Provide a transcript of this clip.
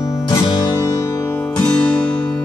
(no speech)